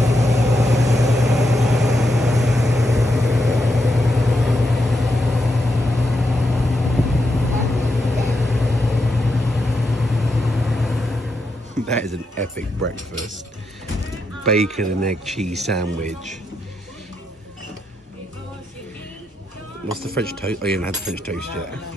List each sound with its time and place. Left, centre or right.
0.0 s vehicle: centre
12.4 s speech: right
14.6 s speech: centre
15.8 s speech: right
20.2 s speech: centre